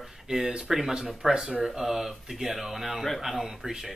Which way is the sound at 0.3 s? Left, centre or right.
Right.